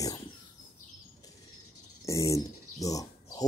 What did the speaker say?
And the